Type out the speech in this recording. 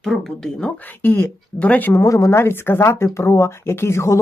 Про будинок. І, до речі, ми можемо навіть сказати про якийсь головний.